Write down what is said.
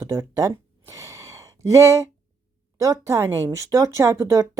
4'ten. L 4 taneymiş. 4 çarpı 4'ten.